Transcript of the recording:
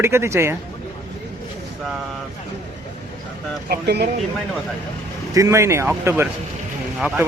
कधीच आहे या? आता 3 महिने होत आहे. 3 महिने, ऑक्टोबर. ऑक्टोबर.